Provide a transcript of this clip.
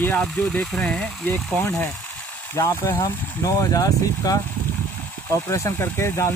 ये आप जो देख रहे हैं ये एक पॉन्ड है जहाँ पे हम 9000 सीप का ऑपरेशन करके जाल।